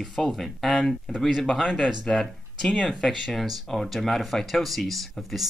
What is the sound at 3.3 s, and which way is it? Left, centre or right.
Speech, centre.